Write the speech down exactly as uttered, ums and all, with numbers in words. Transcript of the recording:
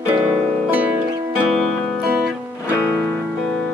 (no speech)